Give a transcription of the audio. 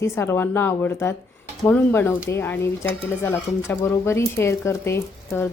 ती सर्वांना आवडतात म्हणून बनवते आणि विचार केला चला तुमच्याबरोबरही शेअर करते. तर.